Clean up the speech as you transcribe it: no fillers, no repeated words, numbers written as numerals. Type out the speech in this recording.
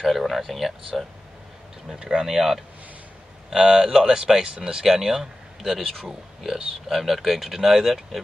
Trailer on or anything yet, so just moved it around the yard. A lot less space than the Scania. That is true, yes. I'm not going to deny that.